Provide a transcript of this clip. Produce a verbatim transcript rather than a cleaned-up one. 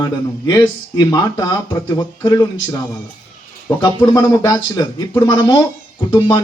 Yes, ఈ మాట ప్రతి ఒక్కరిలో నుంచి రావాలి. ఒకప్పుడు మనము బ్యాచిలర్, ఇప్పుడు మనము కుటుంబాన్ని.